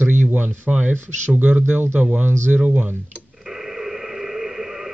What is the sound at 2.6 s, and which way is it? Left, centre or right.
Speech, right.